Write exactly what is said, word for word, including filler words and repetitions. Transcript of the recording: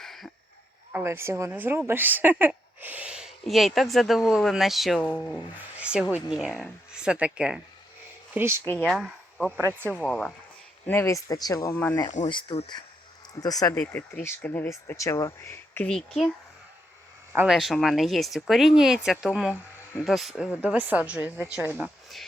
Але всього не зробиш. Я і так задоволена, що сьогодні все-таки трішки я попрацювала. Не вистачило в мене ось тут досадити трішки, не вистачило квіки. Але ж у мене є, укорінюється, тому довисаджую, звичайно.